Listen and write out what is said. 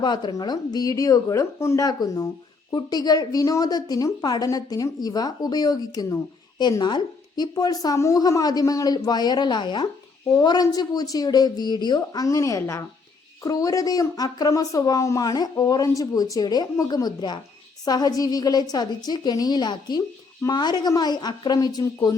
കഥാപാത്രങ്ങളും വീഡിയോകളും ഉണ്ടാക്കുന്നു. കുട്ടികൾ വിനോദത്തിനും പഠനത്തിനും ഇവ ഉപയോഗിക്കുന്നു. എന്നാൽ ഇപ്പോൾ സമൂഹ മാധ്യമങ്ങളിൽ വൈറലായ ഓറഞ്ച് പൂച്ചയുടെ വീഡിയോ അങ്ങനെയല്ല. ക്രൂരതയും അക്രമ സ്വഭാവവുമാണ് ഓറഞ്ച് പൂച്ചയുടെ മുഖമുദ്ര. സഹജീവികളെ ചതിച്ച് കെണിയിലാക്കി മാരകമായി ആക്രമിച്ചും.